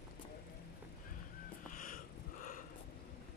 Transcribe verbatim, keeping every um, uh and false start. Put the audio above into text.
(no speech)